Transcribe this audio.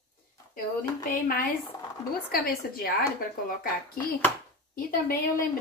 Eu limpei mais duas cabeças de alho para colocar aqui. E também eu lembrei.